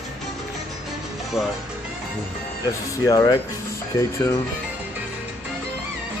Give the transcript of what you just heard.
But that's a CRX K-Tune.